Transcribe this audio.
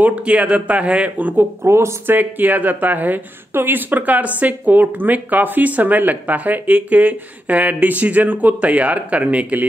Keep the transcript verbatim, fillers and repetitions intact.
Coat किया जाता है, उनको क्रॉस चेक किया जाता है। तो इस प्रकार से कोर्ट में काफी समय लगता है एक डिसीजन को तैयार करने के लिए।